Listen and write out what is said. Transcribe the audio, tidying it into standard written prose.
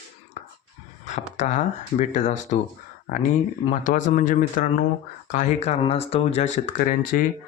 हप्ता हा भेटत असतो. आणि महत्त्वाचं म्हणजे मित्रांनो, काही कारणास्तव ज्या शेतकऱ्यांचे